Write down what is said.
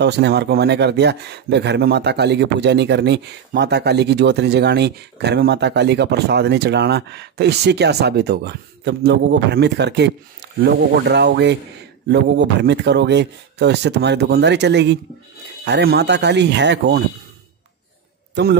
उसने हमारे को मना कर दिया, वे घर में माता काली की पूजा नहीं करनी, माता काली की जोत नहीं जगानी, घर में माता काली का प्रसाद नहीं चढ़ाना। तो इससे क्या साबित होगा? तुम लोगों को भ्रमित करके लोगों को डराओगे, लोगों को भ्रमित करोगे, तो इससे तुम्हारी दुकानदारी चलेगी। अरे माता काली है कौन? तुम।